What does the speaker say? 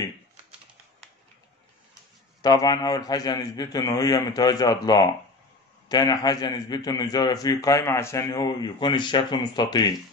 طبعا أول حاجة هنثبته إن هي متوازي أضلاع. تاني حاجة نثبته إن الزاوية فيه قايمة عشان هو يكون الشكل مستطيل.